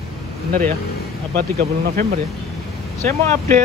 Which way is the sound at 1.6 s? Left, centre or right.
Right.